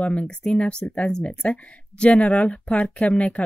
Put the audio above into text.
መንግስቲ ናብ ስልጣን ዝመፀ ጀነራል ፓርክ ከም ናይ።